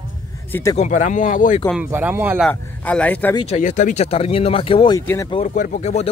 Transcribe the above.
Si te comparamos a vos y comparamos a esta bicha, y esta bicha está riñendo más que vos y tiene peor cuerpo que vos, ¿de